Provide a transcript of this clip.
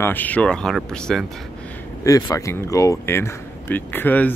Not sure 100% if I can go in because